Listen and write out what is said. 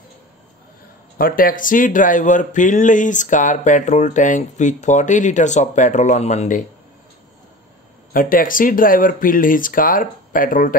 A taxi driver filled his car petrol tank with 40 liters of petrol on Monday. A taxi driver filled his car petrol.